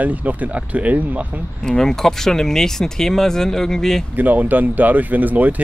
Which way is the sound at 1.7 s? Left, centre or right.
Centre.